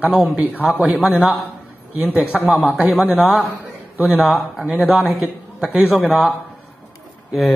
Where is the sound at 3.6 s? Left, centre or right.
Centre.